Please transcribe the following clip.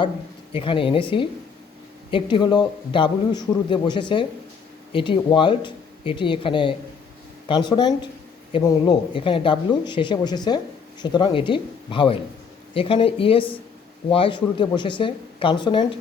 এখানে এনেছি। একটি হলো ডাব্লিউ শুরুতে বসেছে, এটি ওয়ার্ল্ড, এটি এখানে কনসোন্যান্ট, এবং লো, এখানে ডাব্লিউ শেষে বসেছে, সুতরাং এটি ভাওয়েল। এখানে ইএস ওয়াই শুরুতে বসেছে, কনসোন্যান্ট।